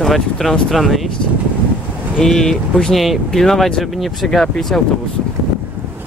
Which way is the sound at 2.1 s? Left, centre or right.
Centre.